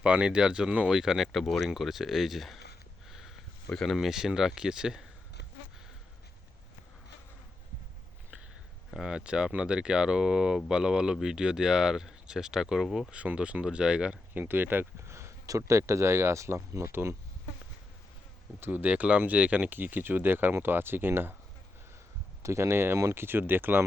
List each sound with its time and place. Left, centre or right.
0.0 s speech: centre
0.9 s speech: centre
3.1 s a sound: centre
3.7 s speech: centre
3.9 s speech: centre
8.9 s speech: centre
13.1 s speech: right
14.3 s speech: right
15.0 s a sound: right
15.4 s speech: right
18.6 s speech: right
22.4 s speech: right